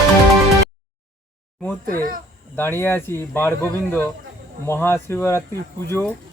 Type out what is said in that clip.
মুহূর্তে দাঁড়িয়ে আছি বাড়গোবিন্দ মহাশিবরাত্রির পুজো।